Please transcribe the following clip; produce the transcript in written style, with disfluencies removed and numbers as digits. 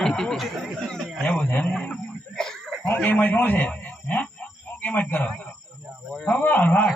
એવું છે એમ ને? શું કિંમત શું છે? હે? શું કિંમત કરો? 1.25 લાખ.